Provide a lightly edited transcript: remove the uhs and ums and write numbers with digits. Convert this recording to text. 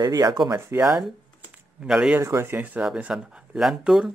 Galería comercial. Galería del coleccionista, estaba pensando. Lanturn.